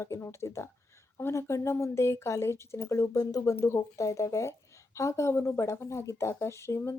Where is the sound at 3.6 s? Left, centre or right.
Left.